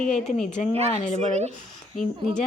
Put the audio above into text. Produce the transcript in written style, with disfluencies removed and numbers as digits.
అయితే నిజంగా నిలబడదు. నిజంగా.